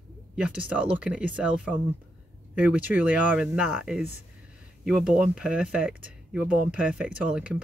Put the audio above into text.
You have to start looking at yourself from who we truly are, and that is you were born perfect. You were born perfect, whole and complete.